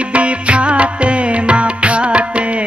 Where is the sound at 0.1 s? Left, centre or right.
Right.